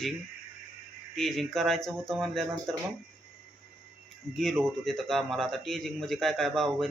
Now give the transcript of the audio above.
टेजिंग करायचं होतं म्हणल्यानंतर मग गेलो होतो तिथं कामाला. आता टेजिंग म्हणजे काय काय भाऊ.